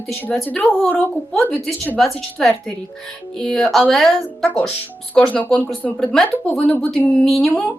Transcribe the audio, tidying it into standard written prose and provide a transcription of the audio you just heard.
2022 року по 2024 рік. Але також з кожного конкурсного предмету повинно бути мінімум.